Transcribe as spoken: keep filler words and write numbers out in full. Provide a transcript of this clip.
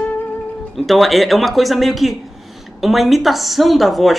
Então é, é uma coisa meio que uma imitação da voz.